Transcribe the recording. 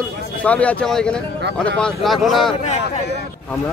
সবই আছে আমাদের এখানে, অনেক রাখো না। আমরা।